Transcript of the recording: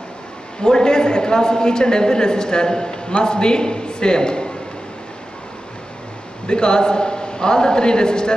Voltage across each and every resistor must be same, because all the three resistors